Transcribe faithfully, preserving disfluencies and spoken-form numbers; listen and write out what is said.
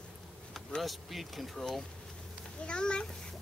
Breast speed control. You don't.